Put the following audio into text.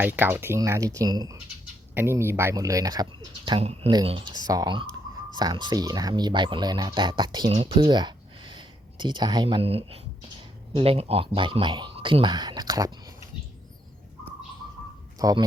เก่าทิ้งนะจริงๆ อันนี้มีใบหมดเลยนะครับ ทั้ง 1 2 3 4 นะครับมีใบหมดเลยนะ แต่ตัดทิ้งเพื่อ ที่จะให้มัน เร่งออกใบใหม่ขึ้นมานะครับ เพราะไม่